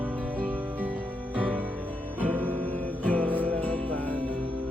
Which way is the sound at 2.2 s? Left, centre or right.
Right.